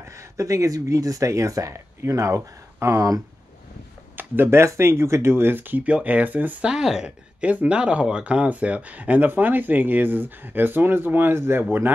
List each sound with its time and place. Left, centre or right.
0.0 s speech: right
4.2 s speech: right
6.7 s speech: centre; by 11.6 s right